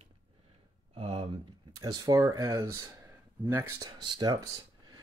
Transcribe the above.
As far as next steps,